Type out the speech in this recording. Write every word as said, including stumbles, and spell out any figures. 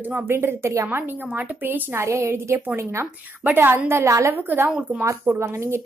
அப்படின்றது தெரியாம நீங்க மாட்டு பேஜ் நிறைய எழுதிட்டே போனீங்கன்னா பட் அந்த அளவுக்கு தான் உங்களுக்கு மார்க் போடுவாங்க. நீங்க.